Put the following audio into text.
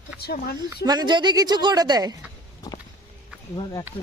আচ্ছা, মানুষ মানে যদি কিছু করে দেয়। এবার একটা।